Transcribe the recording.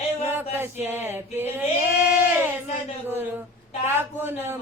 दैव कसे फिरले सद्गुरु टाकून.